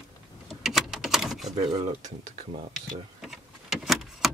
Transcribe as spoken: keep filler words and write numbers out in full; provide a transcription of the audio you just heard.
A bit reluctant to come out, so.